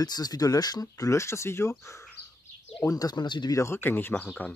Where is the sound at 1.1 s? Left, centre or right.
Left.